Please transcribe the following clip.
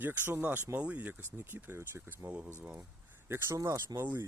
Якщо наш малий, якось Нікіта його чи якось малого звали. Якщо наш малий.